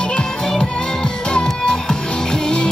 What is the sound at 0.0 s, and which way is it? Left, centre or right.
Music, left.